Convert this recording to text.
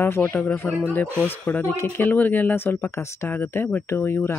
Photographer ಮುಂದೆ pose ಕೊಡೋದಕ್ಕೆ ಕೆಲವ್ರಿಗೆಲ್ಲ ಸ್ವಲ್ಪ ಕಷ್ಟ ಆಗುತ್ತೆ. ಬಟ್ ಇವ್ರು.